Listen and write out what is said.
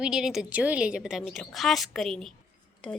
વિડીયોની, તો જોઈ લેજો બધા મિત્રો ખાસ કરીને. તો.